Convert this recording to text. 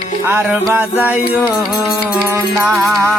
আর বাজাইও না।